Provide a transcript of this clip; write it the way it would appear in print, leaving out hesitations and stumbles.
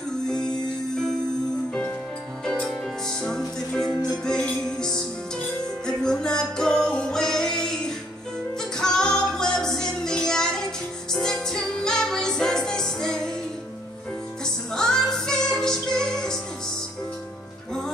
You. Something in the basement that will not go away. The cobwebs in the attic stick to memories as they stay. There's some unfinished business.